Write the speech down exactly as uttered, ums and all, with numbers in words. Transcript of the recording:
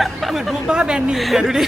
เหมือนพวกบ้าแบรนด์เนมเนี่ยดูดิ